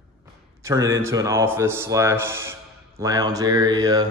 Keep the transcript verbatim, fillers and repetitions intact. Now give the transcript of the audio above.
Turn it into an office slash lounge area.